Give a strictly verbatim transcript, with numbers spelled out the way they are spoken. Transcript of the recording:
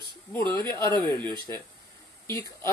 Burada da bir ara veriliyor işte. İlk.